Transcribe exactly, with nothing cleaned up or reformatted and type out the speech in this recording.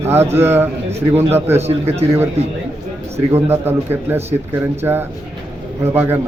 आज अ, श्रीगोंदा तहसील कचेरीवरती श्रीगोंदा तालुक्यातल्या शेतकऱ्यांच्या फळबागांना.